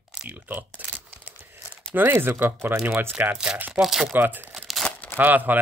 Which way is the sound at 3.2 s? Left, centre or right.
Right.